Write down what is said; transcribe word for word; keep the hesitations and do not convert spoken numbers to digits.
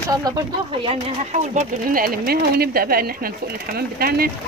شاء الله برضو يعني هحاول برضو ان أنا المها، ونبدا بقى ان إحنا نفوق الحمام بتاعنا.